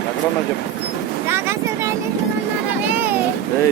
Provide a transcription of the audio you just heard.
ఎక్కడున్నావు చెప్పు. రాకాశ.